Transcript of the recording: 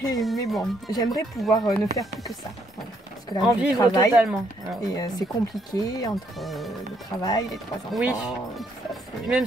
Mais bon, j'aimerais pouvoir ne faire plus que ça. Voilà. Parce que là, je en vivre travaille totalement. Et c'est compliqué entre le travail, les trois enfants, tout ça, Puis même.